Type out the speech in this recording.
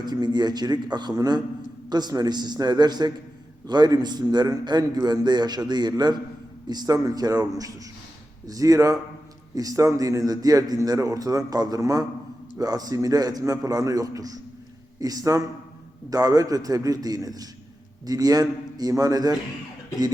Milliyetçilik akımını kısmen istisna edersek gayrimüslimlerin en güvende yaşadığı yerler İslam ülkeleri olmuştur. Zira İslam dininde diğer dinleri ortadan kaldırma ve asimile etme planı yoktur. İslam davet ve tebliğ dinidir. Dileyen iman eder,